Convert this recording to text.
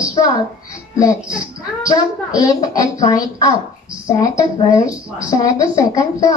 Frog. "Let's jump in and find out," said the second frog.